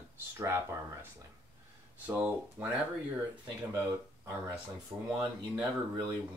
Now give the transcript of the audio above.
Strap arm wrestling. So whenever you're thinking about arm wrestling, for one, you never really